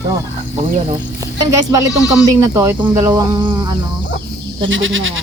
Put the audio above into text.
Ito, bango yan oh. Yan guys, bali itong kambing na to, itong dalawang ano, kambing na yan.